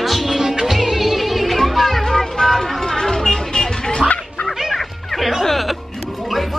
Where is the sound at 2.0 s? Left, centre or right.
Centre.